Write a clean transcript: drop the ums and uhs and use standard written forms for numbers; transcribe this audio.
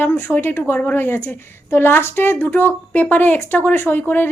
সইটা একটু গড়বড় হয়ে যাচ্ছে। তো লাস্টে দুটো পেপারে এক্সট্রা করে সই করে।